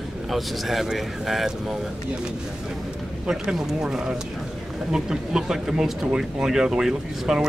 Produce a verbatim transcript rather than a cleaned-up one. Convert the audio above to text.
I was just happy I had the moment. Like Kendle Moore uh, looked looked like the most to want to get out of the way. He looked like he spun away.